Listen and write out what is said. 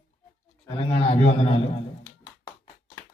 తెలంగాణ అభివందనాలు.